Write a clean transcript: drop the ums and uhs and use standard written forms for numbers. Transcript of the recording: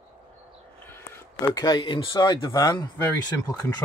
Okay, inside the van, very simple control.